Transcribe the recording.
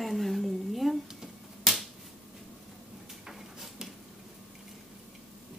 Тайная молния.